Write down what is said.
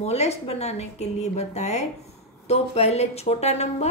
Smallest बनाने के लिए बताए तो पहले छोटा नंबर।